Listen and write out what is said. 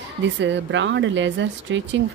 This broad leisure stretching.